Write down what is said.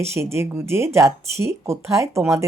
সেজে গুজে যাচ্ছি কোথায় তোমাদের।